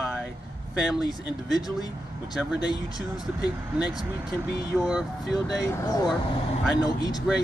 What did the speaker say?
By families individually. Whichever day you choose to pick next week can be your field day, or I know each grade.